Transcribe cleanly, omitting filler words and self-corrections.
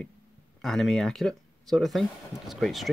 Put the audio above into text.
anime accurate sort of thing. It's quite strange.